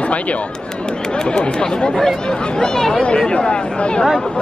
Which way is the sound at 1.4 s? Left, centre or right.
Left.